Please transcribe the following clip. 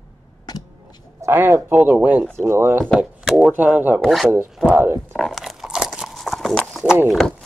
I have pulled a Wentz in the last like 4 times I've opened this product. Insane.